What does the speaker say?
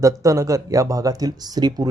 दत्तनगर या भागातील स्त्री पुरुष.